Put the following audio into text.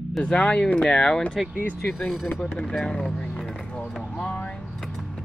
The Zhiyun now, and take these two things and put them down over here if you all don't mind.